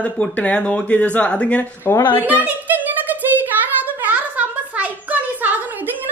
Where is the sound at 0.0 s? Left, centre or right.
Centre.